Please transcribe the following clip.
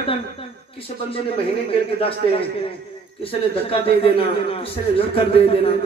کسے بندے نے مہینے گن کے دس دینے، کسے نے دھکا دے دینا، کسے نے لڑکر دے دینا۔